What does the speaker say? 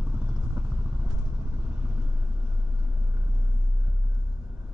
(no speech)